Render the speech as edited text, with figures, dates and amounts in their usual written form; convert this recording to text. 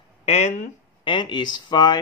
N is 5.